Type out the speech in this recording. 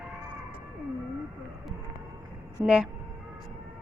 নে।